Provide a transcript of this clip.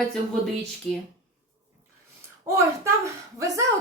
В водички. Ой, там везе.